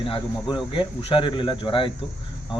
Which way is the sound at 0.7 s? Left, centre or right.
Left.